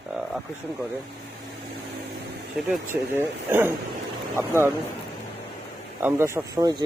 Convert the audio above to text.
আকর্ষণ করে। সেটা হচ্ছে যে আপনার আমরা সবসময় যে